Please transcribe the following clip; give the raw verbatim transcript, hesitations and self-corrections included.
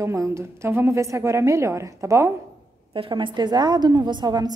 Eu mando. Então, vamos ver se agora melhora, tá bom? Vai ficar mais pesado, não vou salvar no